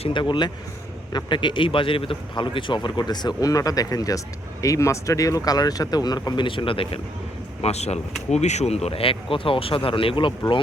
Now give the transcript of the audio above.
চিন্তা করলে আপনাকে এই বাজারের ভিতর খুব ভালো কিছু অফার করতেছে। ওড়নাটা দেখেন জাস্ট, এই মাস্টার্ড ইয়েলো কালারের সাথে ওনার কম্বিনেশনটা দেখেন, মাশাআল্লাহ খুবই সুন্দর, এক কথা অসাধারণ। এগুলো।